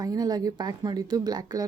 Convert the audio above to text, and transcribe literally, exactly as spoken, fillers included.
Final ಆಗಿ pack ಮಾಡಿದ್ದು black colour.